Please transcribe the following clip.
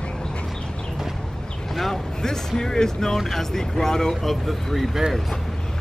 Now, this here is known as the Grotto of the Three Bears.